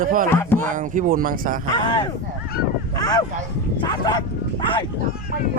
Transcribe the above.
จ้าพ่อหลักเมืองพิบูลมังสาหาร เอา30ไป